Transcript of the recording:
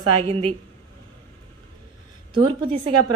సాగింది. తూర్పు దిశగా.